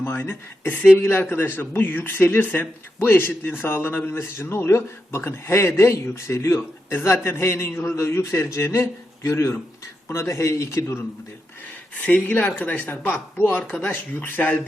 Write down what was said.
Aynı. Sevgili arkadaşlar, bu yükselirse bu eşitliğin sağlanabilmesi için ne oluyor? Bakın H de yükseliyor. Zaten H'nin şurada yükseleceğini görüyorum. Buna da H2 durumu diyelim. Sevgili arkadaşlar, bak bu arkadaş yükseldi.